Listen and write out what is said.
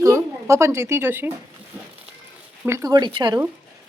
Open చేతి Joshi. Milk కూడా ఇచ్చారు.